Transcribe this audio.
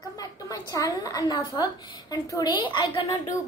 Welcome back to my channel Anna's Hub, and today I'm gonna do